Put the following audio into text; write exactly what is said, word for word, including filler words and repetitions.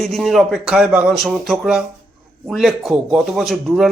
এই দিনের অপেক্ষায় বাগান সমর্থকরা। উল্লেখ্য, গত বছর ডুরান্ড।